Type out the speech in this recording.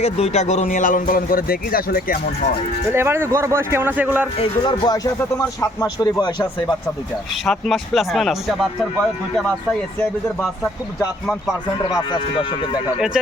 দুইটা গরু নিয়ে লালন পালন করে দেখি যে আসলে কেমন হয়। তাহলে এবারে যে গড় বয়স কেমন আছে এগুলার? এইগুলোর বয়স আছে তোমার 7 মাস করে বয়স আছে এই বাচ্চা দুইটা। 7 মাস প্লাস মাইনাস। দুইটা বাচ্চার বয়স, দুইটা বাচ্চা এসিআই বীজের বাচ্চা, খুব জাতমান পার্সেন্টের বাচ্চা আজকে দর্শকদের দেখাবো।